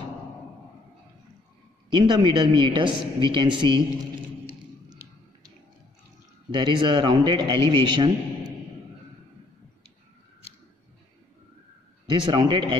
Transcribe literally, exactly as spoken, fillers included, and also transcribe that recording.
In the middle meatus, we can see there is a rounded elevation. This rounded